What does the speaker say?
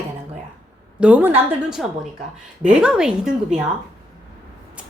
되는 거야. 너무 남들 눈치만 보니까. 내가 왜 2등급이야?